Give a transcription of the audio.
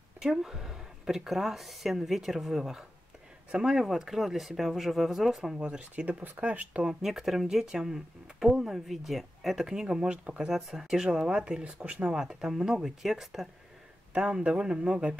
Чем прекрасен «Ветер в ивах»? Сама я его открыла для себя уже во взрослом возрасте и допускаю, что некоторым детям в полном виде эта книга может показаться тяжеловатой или скучноватой. Там много текста, там довольно много.